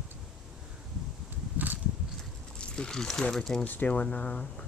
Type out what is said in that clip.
You can see everything's doing